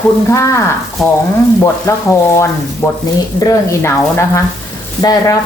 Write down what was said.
คุณค่าของบทละครบทนี้เรื่องอีเหนานะคะ ได้รับ